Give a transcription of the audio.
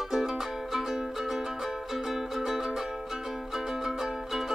(no speech)